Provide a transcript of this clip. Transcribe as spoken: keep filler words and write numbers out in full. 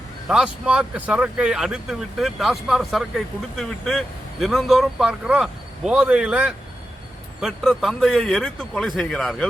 டாஸ்மாக் சரக்கை அடித்துவிட்டு, டாஸ்மாக் சரக்கை குடித்துவிட்டு தினந்தோறும் பார்க்கிறோம், போதையில பெற்ற தந்தையை எரித்து கொலை செய்கிறார்கள்.